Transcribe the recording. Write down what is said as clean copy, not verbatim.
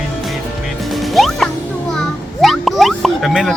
เม่น นี่สองตัวสามตัวสี่ แต่เม่นเรา